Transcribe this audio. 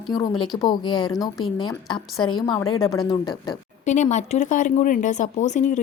റൂമിലേക്ക് പോവുകയായിരുന്നു. പിന്നെ അപ്സരയും അവിടെ ഇടപെടുന്നുണ്ട്. പിന്നെ മറ്റൊരു കാര്യം കൂടി ഉണ്ട്. സപ്പോസ് ഇനി